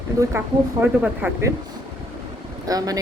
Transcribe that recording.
কিন্তু ওই কাকু হয়তো বা থাকবে, মানে।